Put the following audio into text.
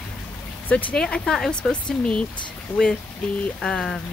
So today I thought I was supposed to meet with the